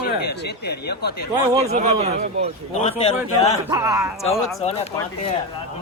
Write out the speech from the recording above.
70, 70, 71. તોય 1600 થવાના છે. 73 રૂપિયા, 1473.